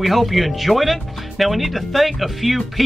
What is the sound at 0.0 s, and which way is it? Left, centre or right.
A woman's voice, centre.